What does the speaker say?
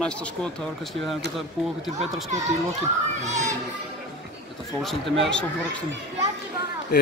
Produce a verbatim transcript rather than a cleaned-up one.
Næsta skot, það var kannski við hefðum getað búið okkur til betra skot í lokin. Þetta fór svolítið með sóknarvöxtunum.